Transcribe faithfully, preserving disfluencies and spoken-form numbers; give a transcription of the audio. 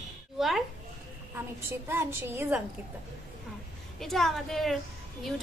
You are? I'm Ipshita and she is Ankita. এটা আমাদের।